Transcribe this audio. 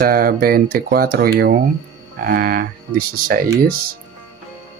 Sa 24 yung 16.